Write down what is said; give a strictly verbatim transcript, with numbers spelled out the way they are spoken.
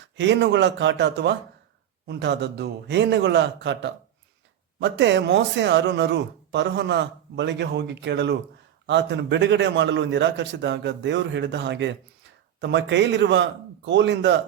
ಹೇನುಗಳ ಕಾಟ ಅಥವಾ ಉಂಟಾದದ್ದು, ಹೇನುಗಳ ಕಾಟ. ಮತ್ತೆ ಮೋಸೆ ಆರೋನರು ಫರೋಹನ ಬಳಿಗೆ ಹೋಗಿ ಕೇಳಲು ಆತನು ಬಿಡುಗಡೆ ಮಾಡಲು ನಿರಾಕರಿಸಿದಾಗ, ದೇವರು ಹೇಳಿದ ಹಾಗೆ ತಮ್ಮ ಕೈಯಲ್ಲಿರುವ ಕೋಲಿಂದ.